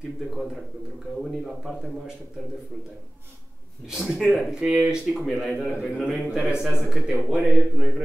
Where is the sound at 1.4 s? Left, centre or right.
Centre.